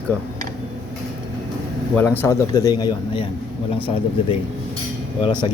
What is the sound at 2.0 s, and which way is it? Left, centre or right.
A man's voice, centre.